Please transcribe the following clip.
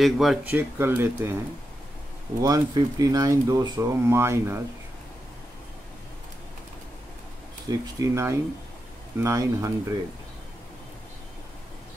एक बार चेक कर लेते हैं। 159 200 माइनस 69 900।